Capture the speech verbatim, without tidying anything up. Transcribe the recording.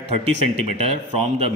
thirty centimeter from the